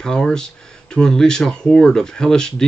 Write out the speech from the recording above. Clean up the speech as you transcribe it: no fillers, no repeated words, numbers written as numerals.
powers to unleash a horde of hellish